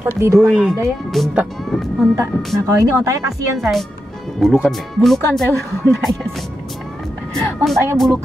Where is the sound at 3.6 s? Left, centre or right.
Centre.